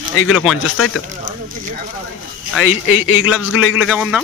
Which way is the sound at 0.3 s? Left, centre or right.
Centre.